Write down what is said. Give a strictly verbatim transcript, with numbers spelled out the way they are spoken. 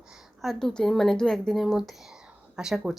আর দু তিন মানে দু একদিনের মধ্যে আশা করছি।